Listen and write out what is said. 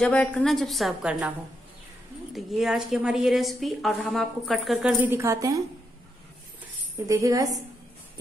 जब ऐड करना जब सर्व करना हो। तो ये आज की हमारी ये रेसिपी, और हम आपको कट कर कर भी दिखाते हैं। ये देखिए गाइस।